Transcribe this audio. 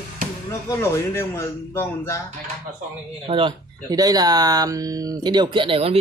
Nó có lỗi nhưng mà đo còn ra. Rồi, thì đây là cái điều kiện để con.